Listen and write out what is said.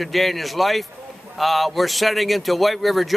Day in his life. We're sending him to Whiteriver.